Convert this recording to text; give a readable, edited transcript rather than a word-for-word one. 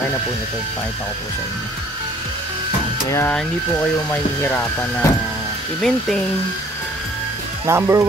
Na po nito, pakita ko po sa inyo. Kaya hindi po kayo mahihirapan na i-maintain. Number